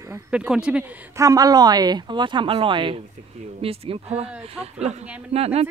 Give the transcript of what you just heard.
เป็นคนที่ทำอร่อย เพราะว่าทำอร่อย skill มีเพราะว่า ชอบทำไงมัน น่า